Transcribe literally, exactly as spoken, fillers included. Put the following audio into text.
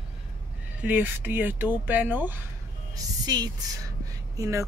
Left rear door panel, seats in a